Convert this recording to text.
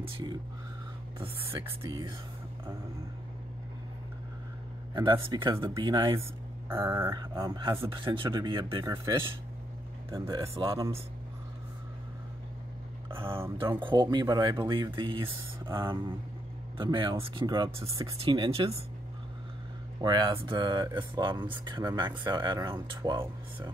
To the 60s. And that's because the Beani's are has the potential to be a bigger fish than the Ocellatums. Don't quote me, but I believe these the males can grow up to 16 inches, whereas the Ocellatums kind of max out at around 12. So.